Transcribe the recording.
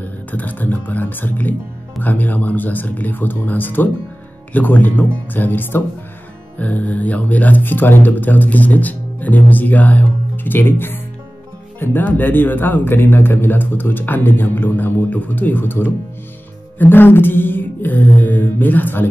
ተጠርተን ነበር አንድ ሰርግ ላይ። ካሜራማኑ እዛ ሰርግ ላይ ፎቶውን አንስቶን ልኮልን ነው፣ እግዚአብሔር ይስጠው። ያው ሜላት ፊቷ ላይ እንደምታዩት ልጅ ነች፣ እኔም እዚህ ጋር ያው ጩጬ ነኝ። እና ለእኔ በጣም ከኔና ከሜላት ፎቶዎች አንደኛ የምለውና የምወደው ፎቶ የፎቶ ነው። እና እንግዲህ ሜላት።